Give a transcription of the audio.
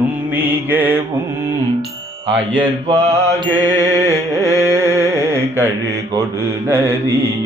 மிகவும் அயர்வாக கழுகொடு நரி.